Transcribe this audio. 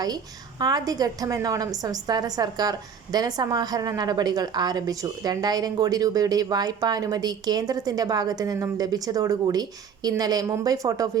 ആദ്യഘട്ടമെന്നോണം സംസ്ഥാന സർക്കാർ ധനസമാഹരണ നടപടികൾ ആരംഭിച്ചു. 2000 കോടി രൂപയുടെ വായ്പാ അനുമതി കേന്ദ്രത്തിന്റെ ഭാഗത്തു നിന്നും ലഭിച്ചതോടുകൂടി ഇന്നലെ മുംബൈ ഫോർട്ട്.